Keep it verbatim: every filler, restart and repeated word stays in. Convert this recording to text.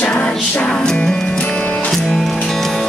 Shine, shine.